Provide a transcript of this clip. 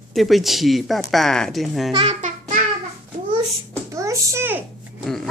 对不起，爸爸，对吗？爸爸，爸爸，不是，不是。嗯。